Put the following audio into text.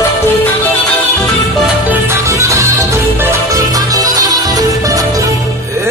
(no speech)